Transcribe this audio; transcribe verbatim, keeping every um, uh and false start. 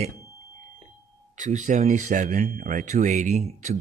two seventy-seven, all right, two eighty to